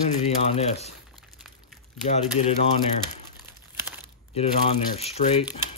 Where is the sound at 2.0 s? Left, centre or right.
Centre.